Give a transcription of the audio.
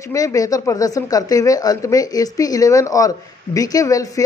में बेहतर प्रदर्शन करते हुए अंत में SP 11 और बीके वेलफेयर।